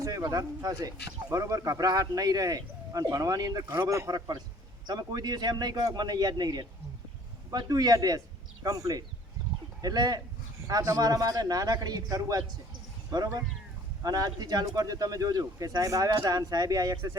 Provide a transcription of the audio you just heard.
એ વધારે થશે, બરોબર? ગભરાહટ નહીં રહે અને ભણવાની અંદર ઘણો બધો ફરક પડશે. તમે કોઈ દિવસ એમ નહીં કહો કે મને યાદ નહીં રહે, બધું યાદ રહેશે કમ્પ્લીટ. એટલે આ તમારા માટે નાનકડી એક શરૂઆત છે, બરોબર? અને આજથી ચાલુ કરજો. તમે જોજો કે સાહેબ આવ્યા હતા અને સાહેબે આ એક્સરસાઇઝ.